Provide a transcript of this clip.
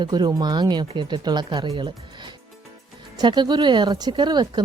ചക്കക്കുരു മാങ്ങയൊക്കെ ഇട്ടിട്ടുള്ള കറികൾ. ചക്കക്കുരു ഇറച്ചിക്കറി വെക്കുന്ന.